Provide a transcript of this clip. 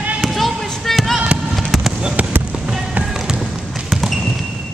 Jumping straight up.